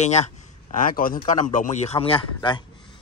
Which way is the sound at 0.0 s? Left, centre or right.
Centre.